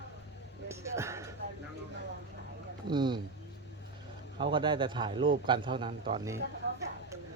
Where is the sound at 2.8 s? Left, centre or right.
Centre.